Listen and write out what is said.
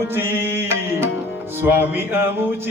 स्वामी अमुची.